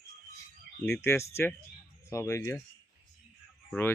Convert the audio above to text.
নিতে এসছে সব, এই যে রয়েছে।